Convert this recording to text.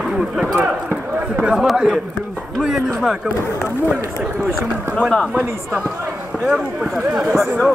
Вот такой. Такой, смотри. Ну, я не знаю, кому ты там молишься, короче, молись там. Я руку почувствую.